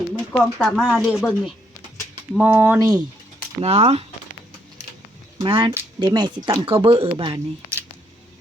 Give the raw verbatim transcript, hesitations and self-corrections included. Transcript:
มือกองตามมาเรียเบิ่งนี่ หมอนี่เนาะ มาเดี๋ยวแม่สิตำข้าวเบอร์บานนี่